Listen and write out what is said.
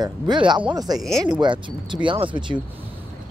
Really, I want to say anywhere, to be honest with you.